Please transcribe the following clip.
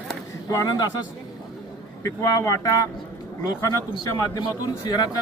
तो आनंद असाच टिकवा, वाटा लोकांना तुमच्या माध्यमातून शहरातल्या.